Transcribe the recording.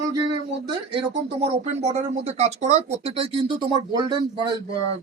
গ্রিনের মধ্যে এরকম তোমার ওপেন বর্ডারের মধ্যে কাজ করা, প্রত্যেকটাই কিন্তু তোমার গোল্ডেন মানে।